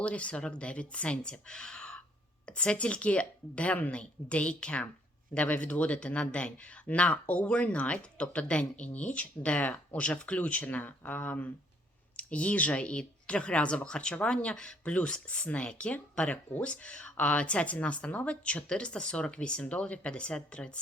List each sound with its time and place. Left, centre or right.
0.0 s speech: left
14.9 s speech: left